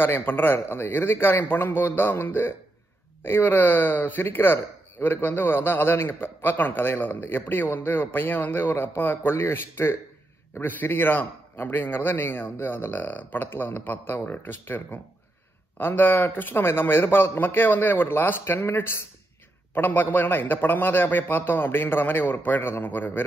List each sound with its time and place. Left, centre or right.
0.0 s a man's voice: left